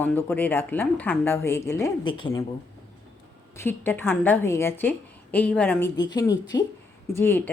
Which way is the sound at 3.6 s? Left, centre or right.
Centre.